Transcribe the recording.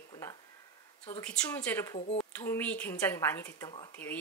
있구나. 저도 기출문제를 보고 도움이 굉장히 많이 됐던 것 같아요.